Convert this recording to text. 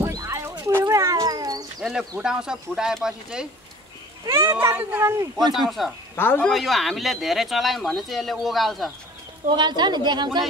यसले फुटाउँछ, फुटाएपछि चाहिँ पचाउँछ। अब यो हामीले धेरै चलायौँ भने चाहिँ यसले ओगाल्छ। ओगाल्छ नि, देखाउँछ।